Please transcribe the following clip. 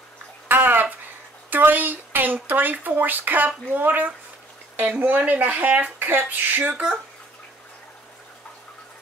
Of 3 3/4 cup water and 1 1/2 cups sugar.